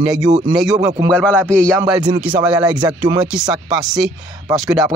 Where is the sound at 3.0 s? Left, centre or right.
Centre.